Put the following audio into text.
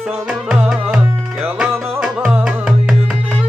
Sonra yalan olayım.